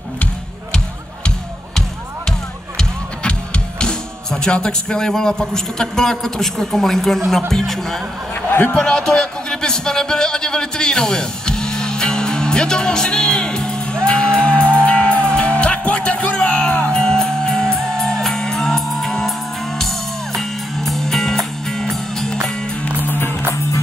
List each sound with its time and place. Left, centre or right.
3.3 s music: left
4.3 s a man's voice: left
8.5 s a man's voice: left
8.7 s speech: centre
14.0 s music: left; by 22.5 s centre
23.0 s music: left